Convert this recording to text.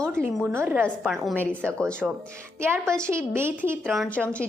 લીંબુનો રસ પણ ઉમેરી શકો છો. ત્યાર પછી 2થી 3 ચમચી.